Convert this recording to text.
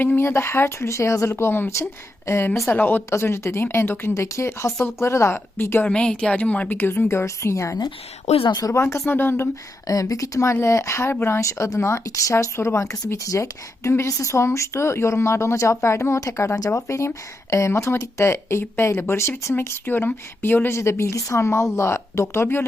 Benim yine de her türlü şeye hazırlıklı olmam için mesela o az önce dediğim endokrindeki hastalıkları da bir görmeye ihtiyacım var. Bir gözüm görsün yani. O yüzden soru bankasına döndüm. Büyük ihtimalle her branş adına ikişer soru bankası bitecek. Dün birisi sormuştu. Yorumlarda ona cevap verdim ama tekrardan cevap vereyim. Matematikte Eyüp Bey ile Barış'ı bitirmek istiyorum. Biyolojide Bilgi Sarmal'la Doktor Biyoloji.